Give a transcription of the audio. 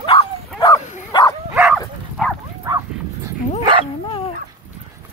Oh, come on.